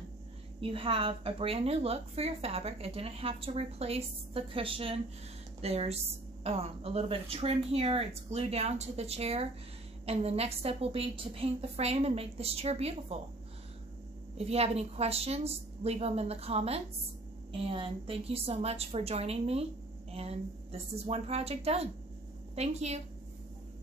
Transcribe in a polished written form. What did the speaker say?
You have a brand new look for your fabric. I didn't have to replace the cushion. There's a little bit of trim here. It's glued down to the chair. And the next step will be to paint the frame and make this chair beautiful. If you have any questions, leave them in the comments. And thank you so much for joining me. And this is one project done. Thank you.